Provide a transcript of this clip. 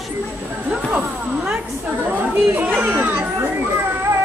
Look how flexible he is.